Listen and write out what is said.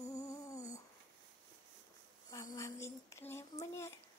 มามาบินเกลมมะเนี่ย